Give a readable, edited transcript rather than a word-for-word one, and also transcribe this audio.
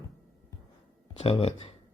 작아야 돼.